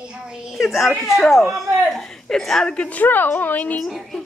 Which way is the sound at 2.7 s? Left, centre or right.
Left.